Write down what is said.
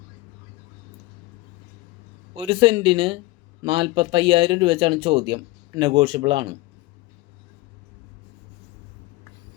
ഒരു സെൻറ്റിന് 45,000 രൂപ വെച്ചാണ് ചോദ്യം. നെഗോഷ്യബിളാണ്.